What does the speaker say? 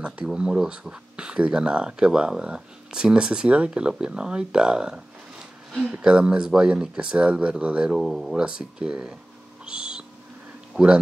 Donativo amoroso, que digan, ah, que va, ¿verdad? Sin necesidad de que lo pidan, no, ahí está. Que cada mes vayan y que sea el verdadero, ahora sí que, pues, curandero.